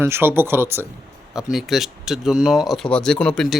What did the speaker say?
স্বল্প খরচে আপনি ক্রেস্টের জন্য অথবা যে কোনো প্রিন্টিং।